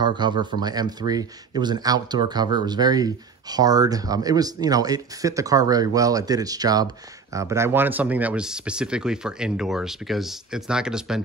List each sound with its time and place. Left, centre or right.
0.0 s speech: centre